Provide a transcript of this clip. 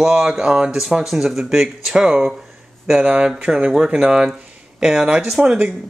Blog on dysfunctions of the big toe that I'm currently working on, and I just wanted to